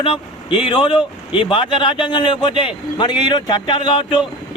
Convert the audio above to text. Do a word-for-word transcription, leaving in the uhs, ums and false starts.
ఈ రోజు ఈ భారత రాజ్యాంగం లేకపోతే మనకి ఈరోజు చట్టాలు కావచ్చు.